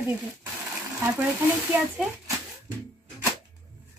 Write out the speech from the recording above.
দিবে। তারপর এখানে কি আছে?